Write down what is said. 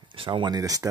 So I wanted to step.